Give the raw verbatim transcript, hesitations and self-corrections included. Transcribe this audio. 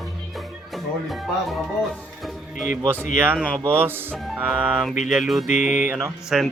Solid pa mga boss. Si Boss Ian, mga boss, ang Villaludi ano, Center.